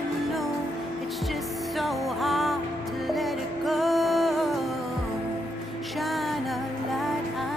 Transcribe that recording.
Know it's just so hard to let it go. Shine a light.